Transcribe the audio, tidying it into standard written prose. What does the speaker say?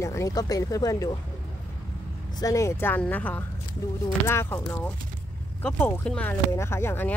อย่างอันนี้ก็เป็นเพื่อนๆดู เสน่ห์จันทร์นะคะ ดูรากของน้อง ก็โผล่ขึ้นมาเลยนะคะ อย่างอันนี้